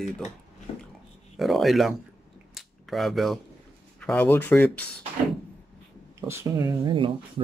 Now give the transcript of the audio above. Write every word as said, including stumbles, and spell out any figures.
Dito. Pero okay lang. Travel. Travel trips. Tapos, yun, no?